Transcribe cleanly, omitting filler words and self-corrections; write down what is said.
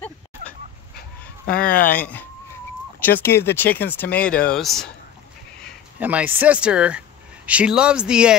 All right. Just gave the chickens tomatoes. And my sister, she loves the